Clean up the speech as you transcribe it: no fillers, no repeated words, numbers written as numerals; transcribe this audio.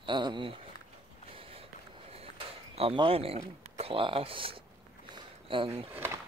And a mining class, and.